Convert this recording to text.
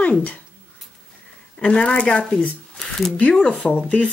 And then I got these beautiful, these